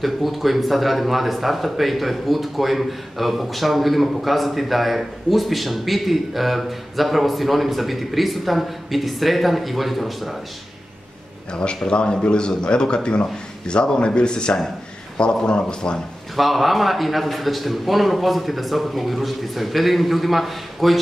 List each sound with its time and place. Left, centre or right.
0.0 s speech: centre
11.5 s speech: left
16.3 s speech: centre